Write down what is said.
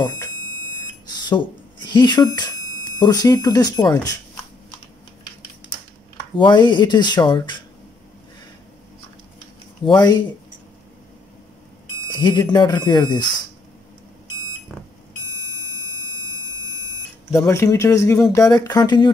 So he should proceed to this point. Why it is short? Why he did not repair this? The multimeter is giving direct continuity.